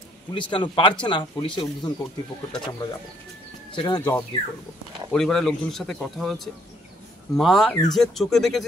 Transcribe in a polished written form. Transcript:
Police কেন পারছে না, পুলিশের ঊর্ধ্বতন কর্তৃপক্ষের কাছে আমরা যাব, সেখানে জবাবদিহি করব। পরিবারের লোকজনের সাথে কথা হয়েছে, মা নিজের চোখে দেখেছে।